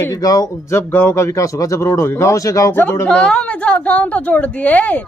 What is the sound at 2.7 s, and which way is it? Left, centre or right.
Speech, left.